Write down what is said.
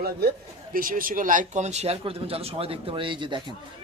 লাগলে বেশি বেশি করে like, comment, share করে দেবেন, যাতে সবাই দেখতে পারে। এই যে দেখেন।